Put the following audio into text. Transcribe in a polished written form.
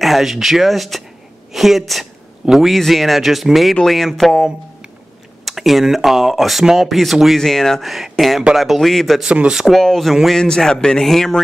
Has just hit Louisiana, just made landfall in a small piece of Louisiana, but I believe that some of the squalls and winds have been hammering.